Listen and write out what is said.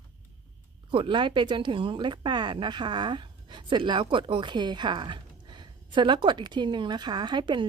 กดไล่ไปจนถึงเลข 8 นะคะ เสร็จแล้วกดโอเคค่ะ เสร็จแล้วกดอีกทีหนึ่งนะคะ ให้เป็น